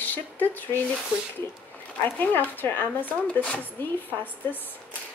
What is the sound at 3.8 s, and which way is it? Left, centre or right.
Speech, left.